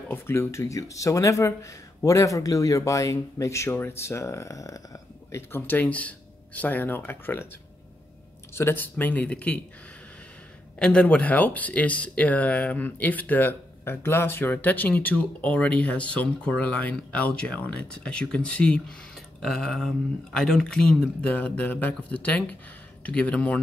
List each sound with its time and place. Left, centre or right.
0.1 s speech: left
5.5 s speech: left
8.5 s speech: left
10.8 s speech: centre
19.1 s a sound: centre
20.3 s speech: centre